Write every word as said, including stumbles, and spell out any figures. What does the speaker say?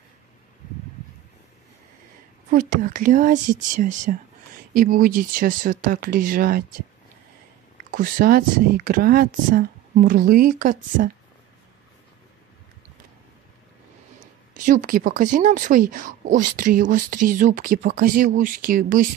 Вот так ляжет сейчас и будет сейчас вот так лежать. Кусаться, играться, мурлыкаться. Зубки покажи нам свои острые, острые зубки, покажи узкие, быстрые.